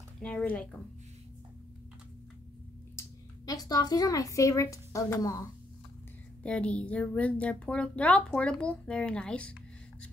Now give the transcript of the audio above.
And I really like them. Next off, these are my favorite of them all. They're these. They're portable. They're all portable. Very nice.